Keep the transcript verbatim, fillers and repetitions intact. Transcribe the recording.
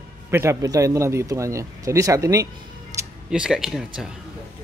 Beda-beda itu nanti hitungannya. Jadi saat ini yes kayak gini aja.